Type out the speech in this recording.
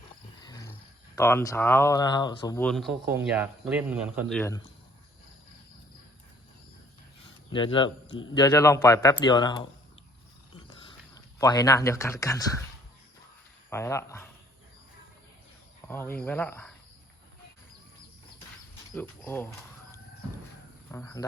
ตอนเช้านะครับ สมบูรณ์ก็คงอยากเล่นเหมือนคนอื่น เดี๋ยวจะลองปล่อยแป๊บเดียวนะครับ ปล่อยนานเดี๋ยวกัดกัน ไปละ อ๋อวิ่งไปละ โอ้